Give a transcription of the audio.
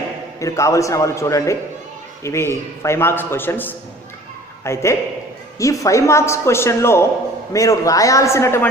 మీరు కావాల్సిన వాళ్ళు చూడండి. ఇవి 5 మార్క్స్ క్వశ్చన్స్. అయితే ఈ 5 మార్క్స్ క్వశ్చన్లో మీరు రాయాల్సినటువంటి